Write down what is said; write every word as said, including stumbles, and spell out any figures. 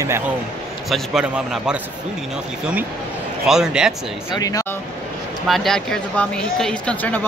Him at home. So I just brought him up and I bought us some food, you know, if you feel me? Father and dad, so you I already know. My dad cares about me. He, he's concerned about.